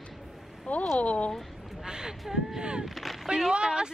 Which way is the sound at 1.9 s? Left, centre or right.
Right.